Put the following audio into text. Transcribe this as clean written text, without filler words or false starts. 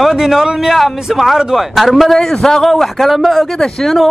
Nabadii nolol miyaa mise mucaarad waay? Armaday Isaaqoo wax kalama ogida Shiinuhu.